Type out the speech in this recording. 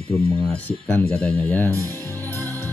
Mengasyikkan katanya ya.